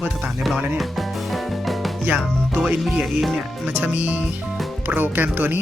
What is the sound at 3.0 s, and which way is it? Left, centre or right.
Speech, centre.